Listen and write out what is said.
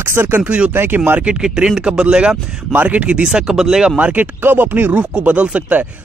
अक्सर कंफ्यूज होते हैं कि मार्केट की ट्रेंड कब बदलेगा, मार्केट की दिशा कब बदलेगा, मार्केट कब अपनी रुख को बदल सकता है।